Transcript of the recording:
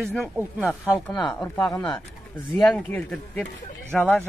Өзінің ұлтына, халқына, ұрпағына зиян келтірді деп жала.